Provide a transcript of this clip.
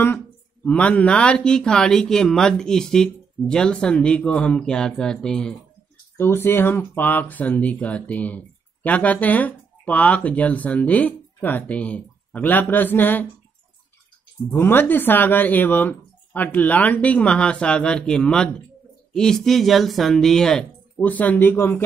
हम मन्नार की खाड़ी के मध्य स्थित जल संधि को हम क्या कहते हैं? तो उसे हम पाक संधि कहते हैं। क्या कहते हैं? पाक जल संधि कहते हैं। अगला प्रश्न है, भूमध्य सागर एवं अटलांटिक महासागर के मध्य स्थित जल संधि है, उस संधि को हम क्या